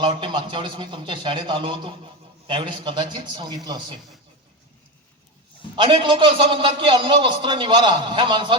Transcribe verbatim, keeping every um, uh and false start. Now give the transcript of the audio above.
वाटते मागच्या वेळेस मी तुमच्या शाळेत आलो होतो, त्यावेळेस कदाचित सांगितलं असेल. अनेक लोक असं म्हणतात की अन्न, वस्त्र, निवारा ह्या माणसाच्या.